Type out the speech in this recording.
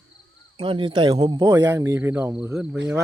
นอนอยู่ใต้ฮ่มโพธิ์อย่างดีพี่น้อง มื้อคืนพยาบาล